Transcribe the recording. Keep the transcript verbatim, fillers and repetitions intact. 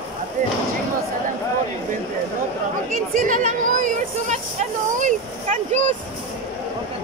Ate, Chino seven four you been there, no problem. Ang quinse na lang, oy. You're so much, ano, oy. Kanjus.